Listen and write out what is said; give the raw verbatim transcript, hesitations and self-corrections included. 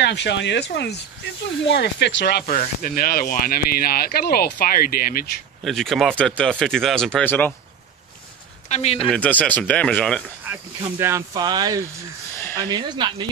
I'm showing you, this one's this one's more of a fixer-upper than the other one. I mean, uh, it got a little fire damage. Did you come off that uh, fifty thousand price at all? I mean, I mean, it does have some damage on it. I can come down five. I mean, there's not, you